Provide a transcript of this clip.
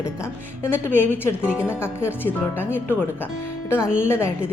എടുക്കാം. എന്നിട്ട് വേവിച്ചെടുത്തിരിക്കുന്ന കക്കയിറച്ചി ഇതിലോട്ടങ്ങ് ഇട്ട് കൊടുക്കാം. ഇട്ട് നല്ലതായിട്ട്.